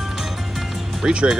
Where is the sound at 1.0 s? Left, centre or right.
Centre.